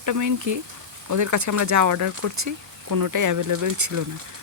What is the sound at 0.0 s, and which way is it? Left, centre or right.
Speech, right.